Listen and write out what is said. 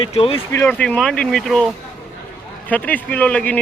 24 પિલોરથી માંડીને મિત્રો 36 પિલર લગીની.